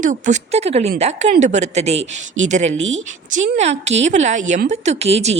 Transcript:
ಪುಸ್ತಕಗಳಿಂದ ಕಂಡುಬರುತ್ತದೆ. ಇದರಲ್ಲಿ ಚಿನ್ನ ಕೇವಲ 80 ಕೆಜಿ.